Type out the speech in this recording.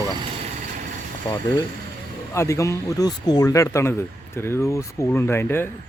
അപ്പോൾ അത് അധികം ഒരു സ്കൂളിന്റെ അടുത്താണിത്. ചെറിയൊരു സ്കൂളുണ്ട്, അതിന്റെ.